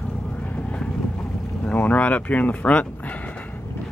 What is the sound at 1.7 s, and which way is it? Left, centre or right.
Speech, left.